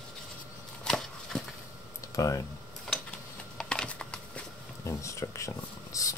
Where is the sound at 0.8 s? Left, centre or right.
Centre.